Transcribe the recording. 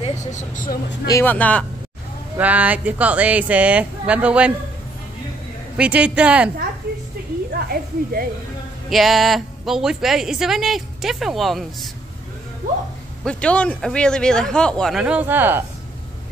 This looks so much nicer. You want that? Right, they've got these here. Remember when we did them? Dad used to eat that every day. Yeah. Well, is there any different ones? What? We've done a really, really hot one. I know that.